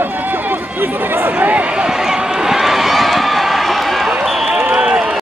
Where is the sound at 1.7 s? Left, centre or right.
Centre.